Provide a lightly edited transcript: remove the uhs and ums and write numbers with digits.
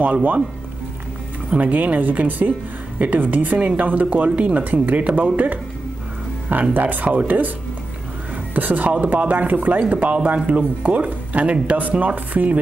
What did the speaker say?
One. And again, as you can see, it is decent in terms of the quality, nothing great about it, and that's how it is. This is how the power bank look like. The power bank look good and it does not feel